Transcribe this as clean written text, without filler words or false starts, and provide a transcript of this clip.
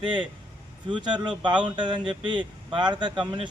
ఫ్యూచర్లో బాగుంటుందని చెప్పి భారత కమ్యూనిస్ట్.